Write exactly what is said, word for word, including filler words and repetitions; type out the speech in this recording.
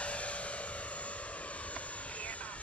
Gear up.